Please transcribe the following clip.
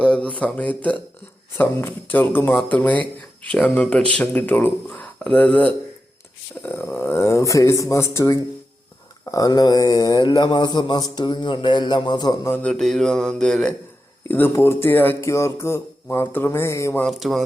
അതായത് സമയത്ത് സമർപ്പിച്ചവർക്ക് മാത്രമേ ക്ഷേമ പെൻഷൻ കിട്ടുള്ളൂ. അതായത് ഫേസ് മസ്റ്ററിങ് അല്ല, എല്ലാ മാസവും മസ്റ്ററിങ് ഉണ്ട്. എല്ലാ മാസം 1-ാം തൊട്ട് 20-ാം തീയതി വരെ. ഇത് പൂർത്തിയാക്കിയവർക്ക് മാത്രമേ ഈ മാർച്ച് മാസം.